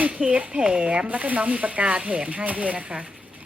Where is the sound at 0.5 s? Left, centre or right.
Right.